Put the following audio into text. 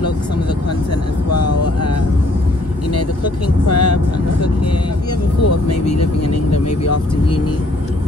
Vlog some of the content as well. You know, the cooking prep and the cooking. Have you ever thought of maybe living in England, maybe after uni?